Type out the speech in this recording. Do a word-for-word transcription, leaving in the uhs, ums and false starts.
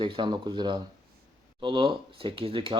seksen dokuz lira. Solo sekizli kağıt.